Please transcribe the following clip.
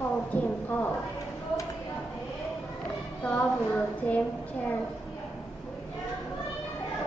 Jengkol. Double same chance.